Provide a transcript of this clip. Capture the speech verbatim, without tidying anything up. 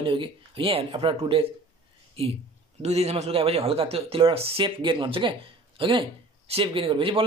हो कि। यहाँ हेर्नु, after two days यी दुई दिनसम्म सुकाएपछि हल्का त्यो त्यसले एउटा सेप गेन गर्छ क्या, हो कि नै? सेप गेन गरेपछि बल्ल।